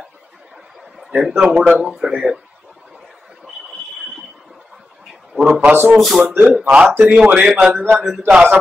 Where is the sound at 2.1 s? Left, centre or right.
Centre.